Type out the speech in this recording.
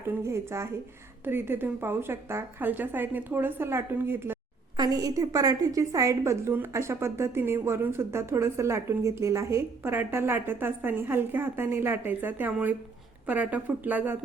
लाटून घ्यायचा आहे. तर इथे तुम्ही पाहू शकता, खालच्या साईडने थोडंसं लाटून घेतलं आणि इथे पराठ्याची साईड बदलून अशा पद्धतीने वरून सुद्धा थोडंसं लाटून घेतलेलं आहे. पराठा लाटत असताना हलक्या हाताने लाटायचा, त्यामुळे पराठा फुटला जात.